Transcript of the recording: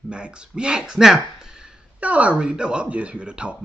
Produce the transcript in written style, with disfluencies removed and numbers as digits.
Max Reacts. Now, y'all already know I'm just here to talk.